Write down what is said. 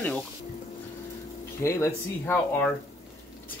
Okay, let's see how our